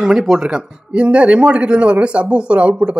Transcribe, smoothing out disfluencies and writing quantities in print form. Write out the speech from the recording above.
பண்ணி போட்டிருக்கேன். இந்த ரிமோட் கிட்டேருந்து வரக்கூடிய sub woofer output.